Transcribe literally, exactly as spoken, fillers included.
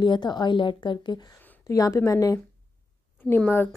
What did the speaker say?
लिया था oil add करके। तो यहाँ पे मैंने नमक।